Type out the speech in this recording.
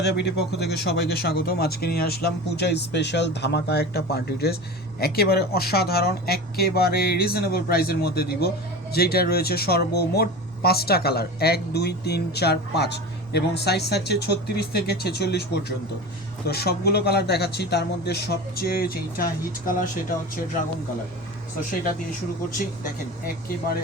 BD পক্ষ থেকে সবাইকে স্বাগতম। আজকে নিয়ে আসলাম পূজা স্পেশাল ধামাকা একটা পার্টি ড্রেস, একেবারে অসাধারণ, একেবারে রিজনেবল প্রাইসের মধ্যে দিব, যেটা রয়েছে সর্বমোট 5টা কালার, 1 2 3 4 5, এবং সাইজ থাকছে 36 থেকে 46 পর্যন্ত। তো সবগুলো কালার দেখাচ্ছি, তার মধ্যে সবচেয়ে যেটা হিট কালার সেটা হচ্ছে dragon colour. So সেটা দিয়ে শুরু করছি। দেখেন একেবারে।